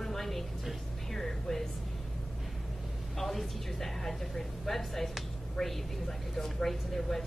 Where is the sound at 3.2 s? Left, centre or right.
Centre.